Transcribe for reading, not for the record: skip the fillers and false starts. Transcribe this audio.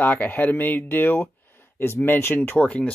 Ahead of me do is mention torquing the